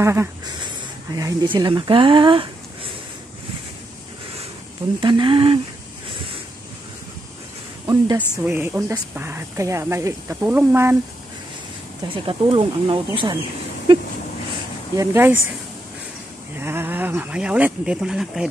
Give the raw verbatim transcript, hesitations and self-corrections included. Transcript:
Kaya hindi sila maka punta ng on the way, on the spot. Kaya may katulong man. Kasi katulong ang nautusan. Yan guys. Kaya mamaya ulit. Dito na lang tayo.